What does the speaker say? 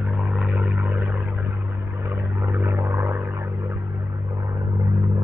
(no speech)